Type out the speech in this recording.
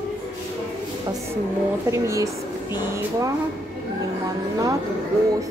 Посмотрим, есть пиво, лимонад, кофе.